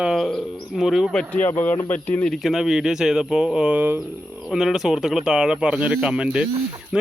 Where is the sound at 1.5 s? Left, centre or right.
Left.